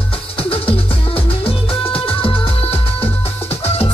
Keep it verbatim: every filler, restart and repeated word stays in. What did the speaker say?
(no speech)